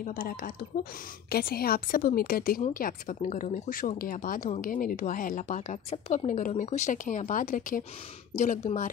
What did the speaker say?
वबरकातुहू। कैसे हैं आप सब? उम्मीद करती हूँ कि आप सब अपने घरों में खुश होंगे, आबाद होंगे। मेरी दुआ है अल्लाह पाक आप सबको अपने घरों में खुश रखें, आबाद रखें। जो लोग बीमार।